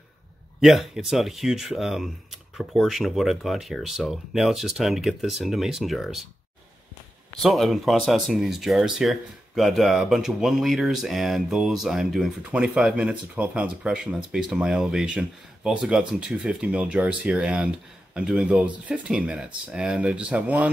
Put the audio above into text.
Yeah, it's not a huge proportion of what I've got here. So now it's just time to get this into mason jars. So I've been processing these jars here. Got a bunch of 1 liters, and those I'm doing for 25 minutes at 12 pounds of pressure, and that's based on my elevation. I've also got some 250 ml jars here, and I'm doing those at 15 minutes. And I just have one.